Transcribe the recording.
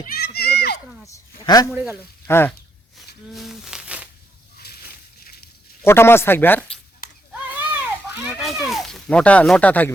হ্যাঁ। মরে গেল। হ্যাঁ, কটা মাছ থাকবে আর? নটাই তো হচ্ছে। নটা থাকবে।